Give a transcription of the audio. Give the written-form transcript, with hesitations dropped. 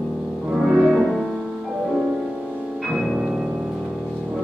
(no speech)